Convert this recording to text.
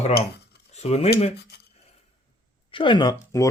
Грам свинини, чайна ложка.